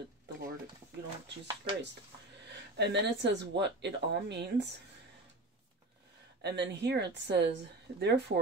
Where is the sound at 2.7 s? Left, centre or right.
Right.